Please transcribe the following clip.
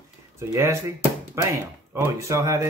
So you actually, bam. Oh, you saw how that